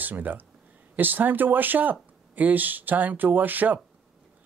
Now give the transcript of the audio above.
있습니다. It's time to wash up. It's time to wash up.